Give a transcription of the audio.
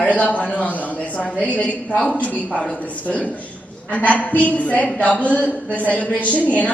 அழகா பண்ணுவாங்க அவங்க. So I'm very very proud to be part of this film. And that being said, double the celebration ஏன்னா.